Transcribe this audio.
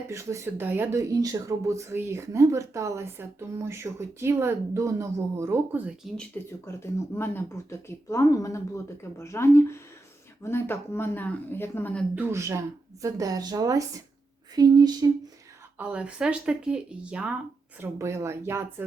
Пішло сюди. Я до інших робот своїх не верталася, тому що хотіла до Нового року закінчити цю картину. У мене був такий план, у мене було таке бажання. Вона і так у мене, як на мене, дуже задержалась в фініші, але все ж таки я зробила. Я це